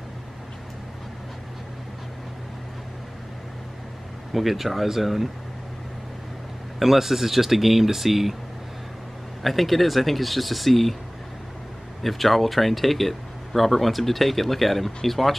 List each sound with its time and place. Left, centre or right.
4.3 s speech: centre
6.8 s speech: centre
9.4 s speech: centre
12.0 s speech: centre